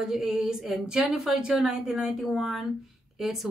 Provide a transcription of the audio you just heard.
And Jennifer Joe 1991, it's